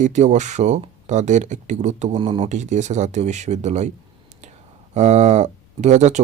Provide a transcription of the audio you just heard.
তৃতীয় বর্ষ, তাদের একটি গুরুত্বপূর্ণ নোটিশ দিয়েছে জাতীয় বিশ্ববিদ্যালয়। 2024।